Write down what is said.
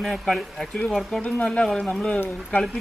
Actually workout എന്നല്ല പറയുന്നത്, നമ്മൾ കളിപ്പിക്കും.